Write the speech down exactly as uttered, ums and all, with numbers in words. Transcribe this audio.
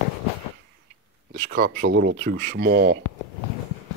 This cup's a little too small.